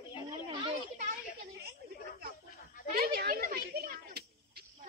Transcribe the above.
നിങ്ങൾ.